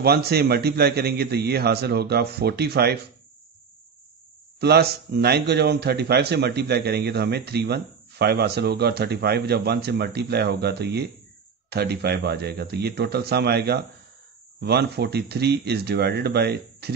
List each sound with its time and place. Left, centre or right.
0.0 s a man's voice: right
4.6 s a man's voice: right